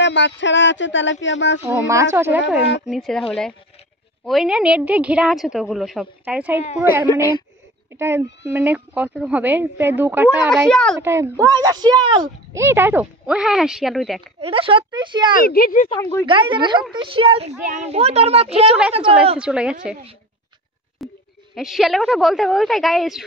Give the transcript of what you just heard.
মাছ ছাড়া আছে, তেলাপিয়া মাছ। ও মাছও আছে দেখো নিচে, তাহলে ওই নিয়ে নেট দিয়ে ঘেরা আছে তো ওগুলো সব চারি সাইড পুরো, মানে এটা মানে কত হবে প্রায় 2 কাটা 2.5 কাটা। ওই শিয়াল, এই তাই তো, ও হ্যাঁ হ্যাঁ শিয়াল, ওই দেখ, এটা সত্যি শিয়াল গাইস, এটা সত্যি শিয়াল। ওই তোর বাচ্চা চলে গেছে, চলে গেছে, চলে গেছে। শিয়ালের কথা বলতে বলতে গায়ে।